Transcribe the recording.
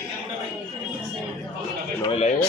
No hay.